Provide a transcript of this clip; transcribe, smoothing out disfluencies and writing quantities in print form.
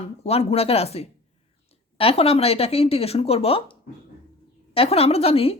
One গুণাকার আছে। এখন আমরা এটাকে ইন্টিগ্রেশন করব। এখন আমরা জানি।